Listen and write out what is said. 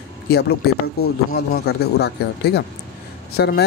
कि आप लोग पेपर को धुआं धुआं कर दे उड़ा के, ठीक है सर। मैं।